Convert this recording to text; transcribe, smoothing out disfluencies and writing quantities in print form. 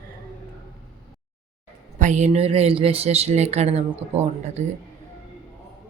Payyanur railway സ്റ്റേഷനിലേക്കാണ് നമുക്ക് പോകേണ്ടത്.